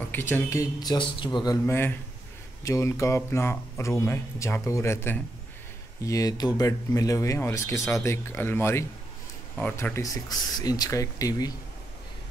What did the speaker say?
और किचन के जस्ट बगल में जो उनका अपना रूम है जहाँ पे वो रहते हैं, ये दो बेड मिले हुए हैं और इसके साथ एक अलमारी और 36 इंच का एक टीवी।